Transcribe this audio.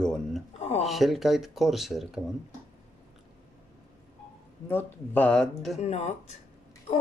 Gone. Oh. Hellkite Courser, come on. Not bad. Not.